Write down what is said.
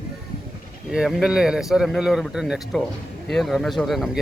ಈ MLA SR MLA ಅವರು ಬಿಟ್ಟರೆ ನೆಕ್ಸ್ಟು ಏನು ರಮೇಶ್ ಅವರೇ ನಮಗೆ.